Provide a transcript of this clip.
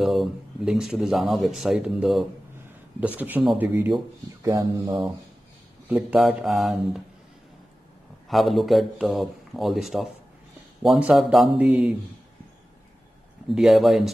The links to the Zana website in the description of the video. You can click that and have a look at all the stuff. Once I've done the DIY